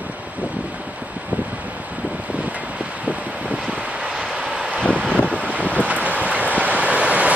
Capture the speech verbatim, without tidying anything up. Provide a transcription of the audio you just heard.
(no speech)